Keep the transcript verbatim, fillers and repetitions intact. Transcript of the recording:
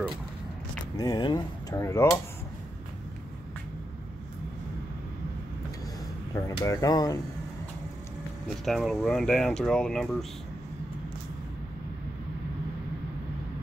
Then turn it off. Turn it back on. This time it'll run down through all the numbers.